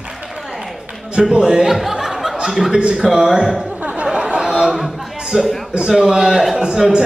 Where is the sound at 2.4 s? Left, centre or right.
Centre.